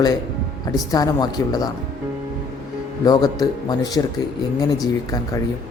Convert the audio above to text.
അടിസ്ഥാനമാക്കിയുള്ളതാണ്. ലോകത്ത് മനുഷ്യർക്ക് എങ്ങനെ ജീവിക്കാൻ കഴിയും?